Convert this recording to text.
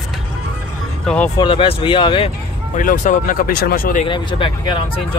तो hope for the best. भैया आ गए और ये लोग सब अपना कपिल शर्मा शो देख रहे हैं पीछे बैठ के आराम से एंजॉय।